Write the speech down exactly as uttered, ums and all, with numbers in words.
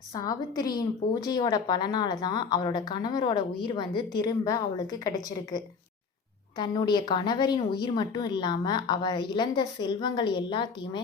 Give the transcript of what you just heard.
சாவித்திரியின் பூஜையோட பலனால தான் அவளோட கணவரோட உயிர் வந்து திரும்ப அவளுக்கு கிடைச்சிருக்கு. தன்னுடைய கணவரின் உயிர் மட்டும் இல்லாமல் அவர் இழந்த செல்வங்கள் எல்லாத்தையுமே.